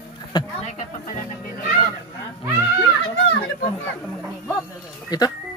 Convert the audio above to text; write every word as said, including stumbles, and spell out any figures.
Ay ka pa pala nagliligo. Mm. Ito?